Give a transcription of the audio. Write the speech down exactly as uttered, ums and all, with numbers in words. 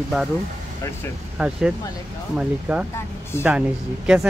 बारू, हर्षित, हर्षित, मलिका, दानिश जी, कैसे?